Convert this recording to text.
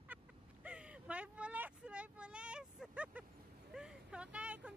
May pulis, may pulis. Okay, kung